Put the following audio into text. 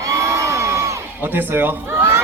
어땠어요?